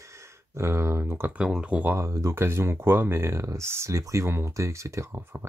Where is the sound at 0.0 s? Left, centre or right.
Right.